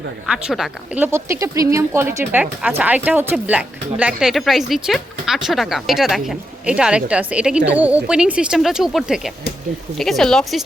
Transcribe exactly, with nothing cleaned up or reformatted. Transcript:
আটশো টাকা। এগুলো প্রত্যেকটা প্রিমিয়াম কোয়ালিটির ব্যাগ। আচ্ছা, আরেকটা হচ্ছে ব্ল্যাক। ব্ল্যাকটা এটা প্রাইস দিচ্ছে আটশো টাকা। এটা দেখেন, এটা আরেকটা আছে। এটা কিন্তু ওপেনিং সিস্টেমটা হচ্ছে উপর থেকে, ঠিক আছে? লক।